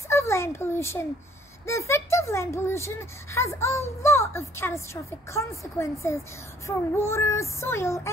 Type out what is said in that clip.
Of land pollution. The effect of land pollution has a lot of catastrophic consequences for water, soil,